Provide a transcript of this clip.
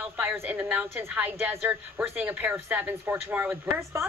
Wildfires in the mountains, high desert. We're seeing a pair of sevens for tomorrow with.